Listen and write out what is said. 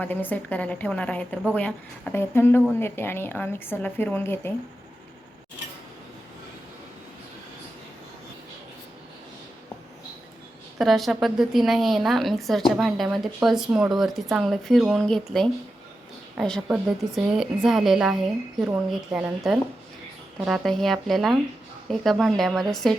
मी set करायला ठेवणार आहे. तर बघूया, आता हे थंड होऊन देते आणि मिक्सरला फिरवून घेते. तर अशा पद्धतीनं हे ना मिक्सरच्या भांड्यामध्ये पल्स मोडवरती चांगलं फिरवून घेतलं आहे. अशा पद्धतीचं हे झालेलं आहे फिरवून घेतल्यानंतर. तर आता हे आपल्याला एका भांड्यामध्ये सेट.